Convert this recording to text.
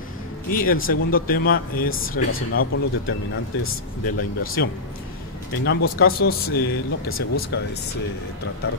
Y el segundo tema es relacionado con los determinantes de la inversión. En ambos casos, lo que se busca es tratar